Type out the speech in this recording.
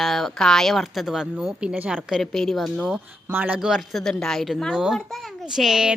കായ വറുത്തത് വന്നു, പിന്നെ ശർക്കരപ്പേരി വന്നു, മുളക് വറുത്തതുണ്ടായിരുന്നു.